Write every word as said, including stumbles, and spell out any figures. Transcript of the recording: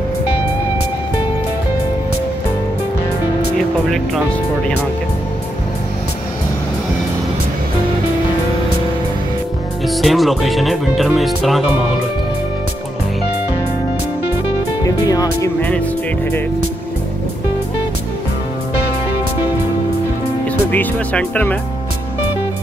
ये public transport यहाँ के। ये सेम लोकेशन है, विंटर में इस तरह का माहौल रहता है। ये भी यहाँ की मेन स्ट्रीट है। इसमें बीच में सेंटर में।